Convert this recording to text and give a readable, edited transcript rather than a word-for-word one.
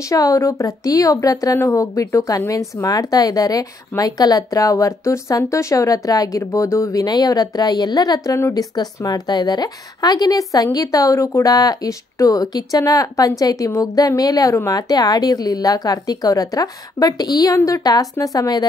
ಅವರು ಪ್ರತಿಯೊಬ್ಬರ ಹತ್ರನೂ ಹೋಗ್ಬಿಟ್ಟು ಕನ್ವಿನ್ಸ್ ಮಾಡ್ತಾ ಇದ್ದಾರೆ. ಮೈಕಲ್ ಹತ್ರ, ವರ್ತೂರ್ ಸಂತೋಷ್ ಅವ್ರ ಹತ್ರ ಆಗಿರ್ಬೋದು, ವಿನಯ್ ಅವ್ರ ಹತ್ರ, ಎಲ್ಲರ ಹತ್ರನೂ ಡಿಸ್ಕಸ್ ಮಾಡ್ತಾ ಇದ್ದಾರೆ. ಹಾಗೆಯೇ ಸಂಗೀತ ಅವರು ಕೂಡ ಇಷ್ಟು ಕಿಚ್ಚನ ಪಂಚಾಯಿತಿ ಮುಗ್ದ ಮೇಲೆ ಅವರು ಮಾತೇ ಆಡಿರಲಿಲ್ಲ ಕಾರ್ತಿಕ್ ಅವ್ರ ಹತ್ರ. ಬಟ್ ಈ ಒಂದು ಟಾಸ್ಕ್ನ ಸಮಯದಲ್ಲಿ.